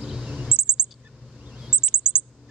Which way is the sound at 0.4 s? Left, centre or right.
Centre.